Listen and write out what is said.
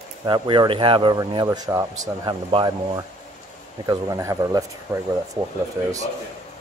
that we already have over in the other shop instead of having to buy more, because we're going to have our lift right where that forklift is.